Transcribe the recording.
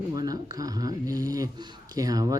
Taruvanagahane gehavatthumhi